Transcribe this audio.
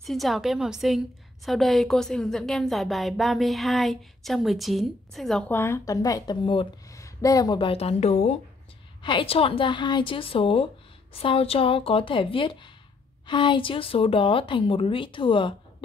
Xin chào các em học sinh. Sau đây cô sẽ hướng dẫn các em giải bài 32 trang 19 sách giáo khoa toán 7 tập 1. Đây là một bài toán đố. Hãy chọn ra hai chữ số sao cho có thể viết hai chữ số đó thành một lũy thừa.